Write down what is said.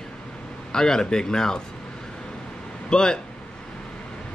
I got a big mouth. But